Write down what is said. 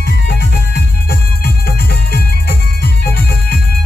(no speech)